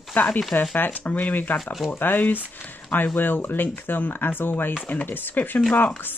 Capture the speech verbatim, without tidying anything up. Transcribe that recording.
That'd be perfect. I'm really, really glad that I bought those. I will link them as always in the description box.